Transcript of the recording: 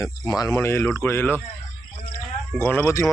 মাল মনে লোড করে এলো। গণপতি।